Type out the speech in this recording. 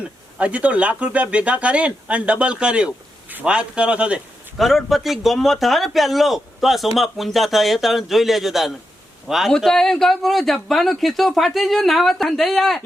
હજી તો લાખ રૂપિયા ભેગા કરીને અને ડબલ કર્યું. વાત કરો છો તે. કરોડપતિ ગોમો થાય ને પહેલો તો આ સોમા પૂંજા થાય એ તમે જોઈ લેજો તાને. વાત. હું તો એમ કહું, પેલું જબ્બાનું ખીચું ફાટી ગયું ના હોય તો અંધાઈ જાય.